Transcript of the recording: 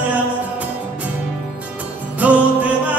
No te